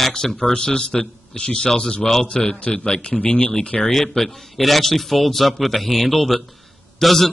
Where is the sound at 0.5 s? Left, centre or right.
Left.